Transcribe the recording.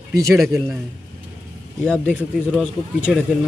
पीछे ढकेलना है। ये आप देख सकते हैं, इस रॉस को पीछे ढकेलना।